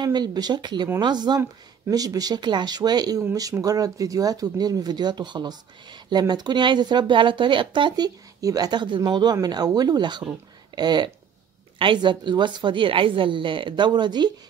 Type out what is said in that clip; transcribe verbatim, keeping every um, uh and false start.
بشكل منظم، مش بشكل عشوائي ومش مجرد فيديوهات وبنرمي فيديوهات وخلاص. لما تكوني عايزه تربي على الطريقة بتاعتي يبقى تاخدي الموضوع من أوله لاخره. آه عايزه الوصفة دي، عايزه الدورة دي.